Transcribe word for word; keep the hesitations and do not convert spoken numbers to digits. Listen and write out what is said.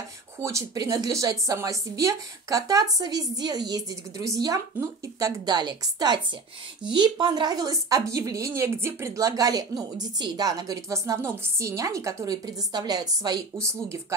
Хочет принадлежать сама себе, кататься везде, ездить к друзьям, ну и так далее. Кстати, ей понравилось объявление, где предлагали, ну, детей, да, она говорит, в основном все няни, которые предоставляют свои услуги в